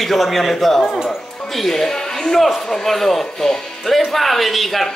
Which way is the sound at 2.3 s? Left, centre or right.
Centre.